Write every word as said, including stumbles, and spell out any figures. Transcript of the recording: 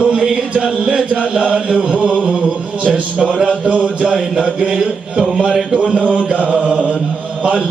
তুমি জাল্লে জালালুহু, শেষ করা তো যায় না গে তোমার গুণগান।